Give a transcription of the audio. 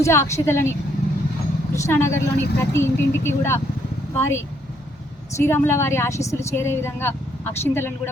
పూజ అక్షతలని కృష్ణానగర్లోని ప్రతి ఇంటింటికి కూడా వారి శ్రీరాముల వారి ఆశీస్సులు చేరే విధంగా అక్షింతలను కూడా.